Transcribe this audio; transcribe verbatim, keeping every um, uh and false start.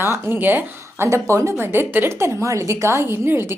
நீங்க அந்த பொண்ணு வந்து திருட்டுத்தனமா எழுதிக்கா, என்ன எழுதி.